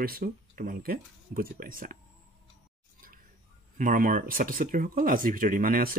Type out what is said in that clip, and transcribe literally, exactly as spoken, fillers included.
কৰিছোঁ তোমালোকে বুজি পাইছা। মৰমৰ ছাত্ৰ ছাত্ৰীসকল, আজিৰ ভিডিঅ'ত ইমানে আছিল।